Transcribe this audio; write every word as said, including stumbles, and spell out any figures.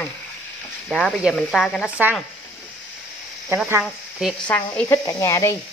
Đó, bây giờ mình pha cho nó săn, cho nó thăng thiệt săn ý thích cả nhà đi.